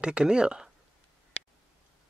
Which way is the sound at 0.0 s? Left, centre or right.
Centre.